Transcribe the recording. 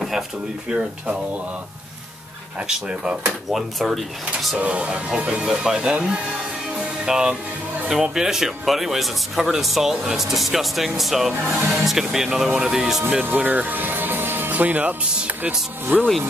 Have to leave here until actually about 1:30, so I'm hoping that by then there won't be an issue. But anyways, it's covered in salt and it's disgusting, so it's going to be another one of these midwinter cleanups. It's really